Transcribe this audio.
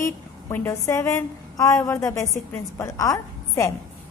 Windows 7. However, the basic principle are same.